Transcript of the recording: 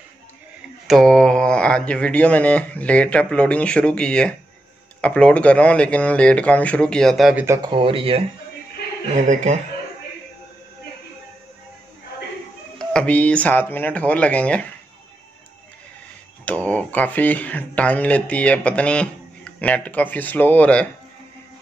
तो आज वीडियो मैंने लेट अपलोडिंग शुरू की है, अपलोड कर रहा हूँ लेकिन लेट काम शुरू किया था, अभी तक हो रही है। ये देखें अभी 7 मिनट और लगेंगे, तो काफ़ी टाइम लेती है, पता नहीं नेट काफ़ी स्लो हो रहा है।